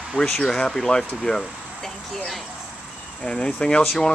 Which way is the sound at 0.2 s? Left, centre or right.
Centre.